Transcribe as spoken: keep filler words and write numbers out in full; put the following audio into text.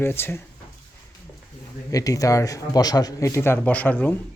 রয়েছে। এটি তার বসার এটি তার বসার রুম।